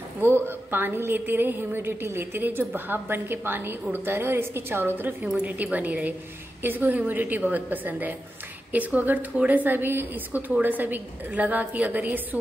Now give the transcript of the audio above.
वो पानी लेती रहे, ह्यूमिडिटी लेती रहे, जो भाप बन के पानी उड़ता रहे और इसके चारों तरफ ह्यूमिडिटी बनी रहे। इसको ह्यूमिडिटी बहुत पसंद है। इसको अगर थोड़ा सा भी, इसको थोड़ा सा भी लगा कि अगर ये